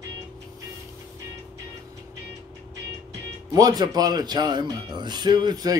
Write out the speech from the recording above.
Once upon a time,